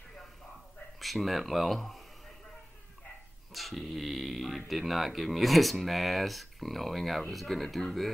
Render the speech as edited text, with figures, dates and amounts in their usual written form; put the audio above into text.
She meant well. She did not give me this mask knowing I was gonna do this.